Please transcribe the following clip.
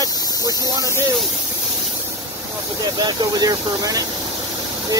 What you want to do, I'll put that back over there for a minute.